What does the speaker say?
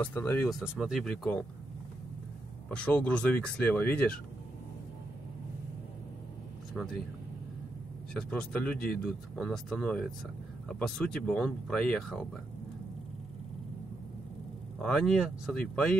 Остановился, смотри, прикол. Пошел грузовик слева, видишь? Смотри. Сейчас просто люди идут, он остановится. А по сути бы он проехал бы. А не, смотри, поехал.